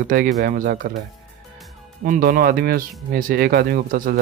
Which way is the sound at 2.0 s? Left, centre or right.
Right.